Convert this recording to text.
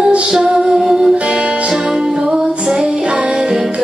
手，唱我最爱的歌。